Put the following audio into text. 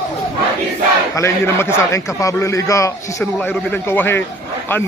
Xale yi ñu ne Macky Sall incapable, les gars, si seen Nairobi lañ ko waxee.